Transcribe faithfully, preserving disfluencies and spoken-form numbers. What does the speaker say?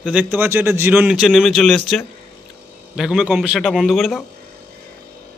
তো দেখতে পাচ্ছ, এটা জিরোর নিচে নেমে চলে এসছে। ভ্যাকুমে কম্প্রেসারটা বন্ধ করে দাও।